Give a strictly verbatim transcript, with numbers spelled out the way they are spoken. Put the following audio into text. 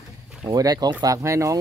โอ้ยได้ของฝากให้น้อง